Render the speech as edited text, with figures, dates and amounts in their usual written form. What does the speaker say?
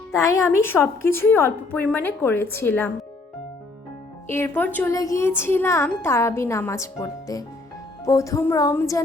তাই আমি সব কিছুই অল্প পরিমাণে করেছিলাম। এরপর চলে গিয়েছিলাম তারাবি নামাজ পড়তে। প্রথম রমজান।